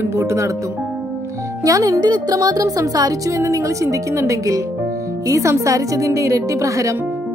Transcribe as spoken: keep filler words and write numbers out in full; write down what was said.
മുൻപോട്ട് നടത്തും. ഞാൻ എന്തിന് ഇത്രമാത്രം സംസാരിച്ചു എന്ന് നിങ്ങൾ ചിന്തിക്കുന്നുണ്ടെങ്കിൽ ഈ സംസാരിച്ചതിന്റെ ഇരട്ടി പ്രഹരം.